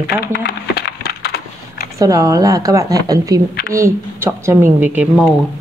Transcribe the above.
Tóc nhé. Sau đó là các bạn hãy ấn phím I, chọn cho mình về cái màu.